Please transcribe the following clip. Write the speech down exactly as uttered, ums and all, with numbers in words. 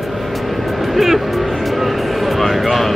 Oh my god.